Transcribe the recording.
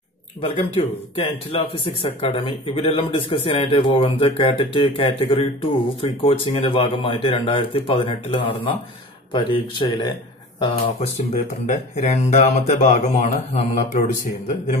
Welcome to Kerala Physics Academy. ഇവരെല്ലാം discuss ചെയ്യാനായിട്ട് പോകുന്നത് കാറ്ററ്റ് കാറ്റഗറി 2 ഫ്രീ കോച്ചിങ്ങിന്റെ ഭാഗമായിട്ട് 2018 നടന്ന പരീക്ഷയിലെ ക്വസ്റ്റ്യൻ പേപ്പറിന്റെ രണ്ടാമത്തെ ഭാഗമാണ് നമ്മൾ അപ്ലോഡ് ചെയ്യുന്നത്. ഇതിന്